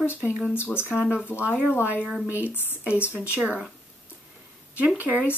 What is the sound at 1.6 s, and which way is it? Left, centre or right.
Speech, right.